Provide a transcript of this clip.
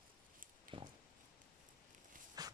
No.